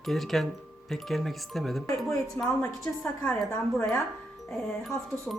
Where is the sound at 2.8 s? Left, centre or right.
Centre.